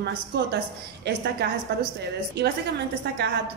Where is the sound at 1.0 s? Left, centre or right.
Right.